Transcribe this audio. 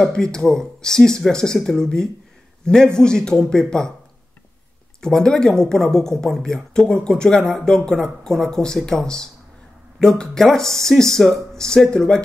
Chapitre 6 verset 7 elobi: ne vous y trompez pas. Tobandelaki yango mpona bocomprendre bien. Tocontinue donc na conséquence. Donc Galates 6 7 elobaki.